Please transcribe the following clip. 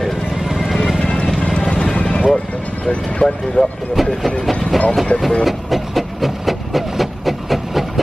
Worked in the 20s up to the 50s on timber.